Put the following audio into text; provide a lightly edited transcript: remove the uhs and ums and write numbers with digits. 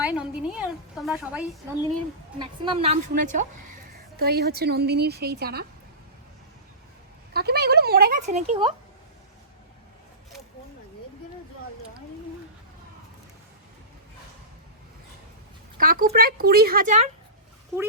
নন্দিনী, আর তোমরা সবাই নন্দিনীর ম্যাক্সিমাম নাম শুনেছো। তো এই হচ্ছে নন্দিনীর সেই চারা। কাকিমা, এগুলো মরে গেছে নাকি গো? কাকু প্রায় 20,000।